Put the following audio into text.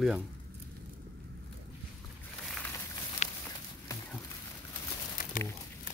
รื่อง นี่ครับ ดู